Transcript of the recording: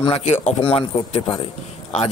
আপনাকে অপমান করতে পারে। আজ।